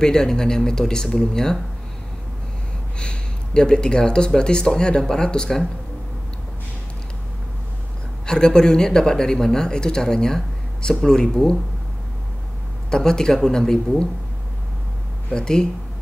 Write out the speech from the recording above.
Beda dengan yang metode sebelumnya. Dia beli 300 berarti stoknya ada 400 kan? Harga per unit dapat dari mana? Itu caranya 10.000 tambah 36.000 berarti.